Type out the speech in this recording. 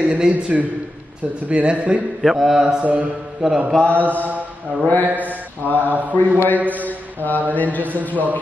You need to be an athlete. Yep. So got our bars, our racks, our free weights, and then just into our